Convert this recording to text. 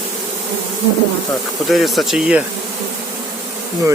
Так, подивлюся, чи є. Ну,